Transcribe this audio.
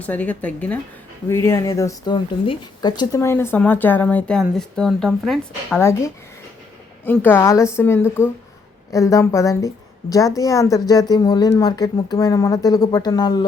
సరిగా తగ్గిన వీడియో అనేది వస్తూ ఉంటుంది. ఖచ్చితమైన సమాచారం అయితే అందిస్తూ ఉంటాం ఫ్రెండ్స్. అలాగే ఇంకా ఆలస్యం ఎందుకు, వెళ్దాం పదండి. జాతీయ అంతర్జాతీయ మూల్యం మార్కెట్ ముఖ్యమైన మన తెలుగు పట్టణాల్లో.